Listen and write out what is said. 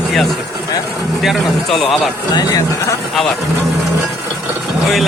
কি আছে? হ্যাঁ, টেরন আছে, চলো আবার। আবার ওই।